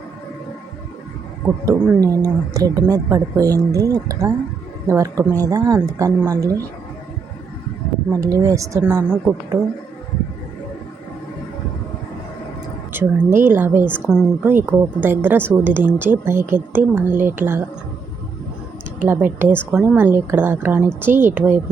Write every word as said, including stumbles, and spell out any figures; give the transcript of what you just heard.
కుట్టు నేను థ్రెడ్ మీద పడిపోయింది ఇక్కడ వర్క్ మీద, అందుకని మళ్ళీ మళ్ళీ వేస్తున్నాను కుట్టు. చూడండి, ఇలా వేసుకుంటూ ఈ కోపు దగ్గర సూది దించి పైకెత్తి మళ్ళీ ఇట్లా ఇట్లా పెట్టేసుకొని మళ్ళీ ఇక్కడ దాకా రానిచ్చి ఇటువైపు.